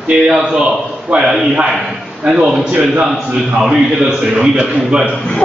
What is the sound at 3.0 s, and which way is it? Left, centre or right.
A man's voice, centre.